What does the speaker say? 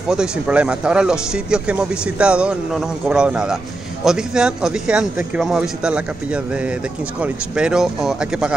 Fotos y sin problema. Hasta ahora los sitios que hemos visitado no nos han cobrado nada. Os dije antes que íbamos a visitar la capilla de King's College, pero hay que pagar.